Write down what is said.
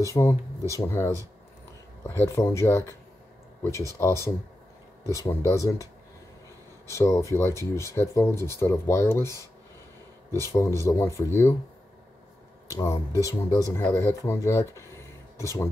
This phone. This one has a headphone jack, which is awesome. This one doesn't. So if you like to use headphones instead of wireless, this phone is the one for you. This one doesn't have a headphone jack. This one